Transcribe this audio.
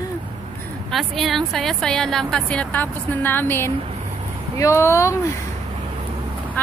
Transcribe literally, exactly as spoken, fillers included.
As in, ang saya-saya lang kasi natapos na namin yung